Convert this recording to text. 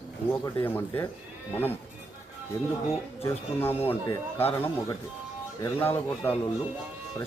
ఇంకొకటి ఏమంటే మనం ఎందుకు చేస్తున్నాము అంటే కారణం ఒకటి, ఎర్నాల కొట్టాలోళ్ళు.